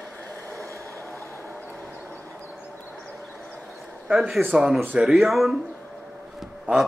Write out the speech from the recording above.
El hisanu seri'un.